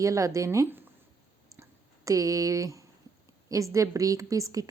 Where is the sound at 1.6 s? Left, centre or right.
Right.